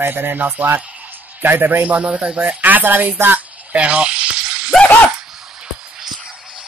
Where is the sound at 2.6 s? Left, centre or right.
Right.